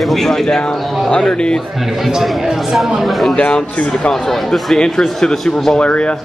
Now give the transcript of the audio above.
Cables run down underneath and down to the console. This is the entrance to the Super Bowl area.